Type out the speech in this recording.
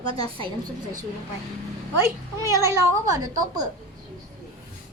ก็จะใส่น้ำส้มสายชูลงไป เฮ้ย ต้องมีอะไรรองก็เปล่าเดี๋ยวโต๊ะเปิด